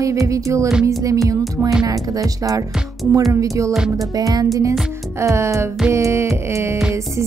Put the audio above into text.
Ve videolarımı izlemeyi unutmayın arkadaşlar. Umarım videolarımı da beğendiniz ve siz.